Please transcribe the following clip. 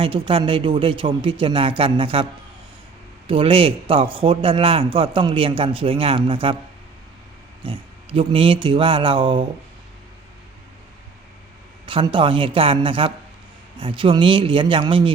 ให้ทุกท่านได้ดูได้ชมพิจารณากันนะครับ ตัวเลขต่อโค้ดด้านล่างก็ต้องเรียงกันสวยงามนะครับ ยุคนี้ถือว่าเรา ทันต่อเหตุการณ์นะครับ ช่วงนี้เหรียญยังไม่มี